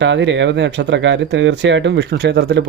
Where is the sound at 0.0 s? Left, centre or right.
Right.